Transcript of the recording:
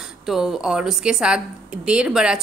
तो और उसके साथ 1.5 बड़ा।